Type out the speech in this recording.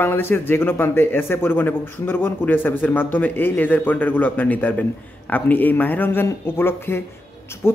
বাংলাদেশের যে কোনো প্রান্তে এসএ পরিবহন এবং সুন্দরবন কুরিয়ার সার্ভিসের মাধ্যমে এই লেজার পয়েন্টারগুলো আপনার নিতে পারবেন। আপনি এই মাহে রমজান উপলক্ষে।